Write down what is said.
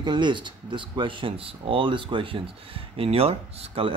You can list these questions, all these questions in your